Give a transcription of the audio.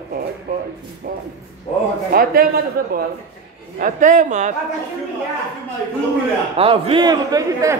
Pode. Até eu mato essa bola. Até eu mato. Ao vivo, bem de perto.